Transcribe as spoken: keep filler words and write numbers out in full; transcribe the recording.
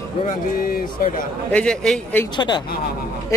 এই যে এই এই ছয়টা।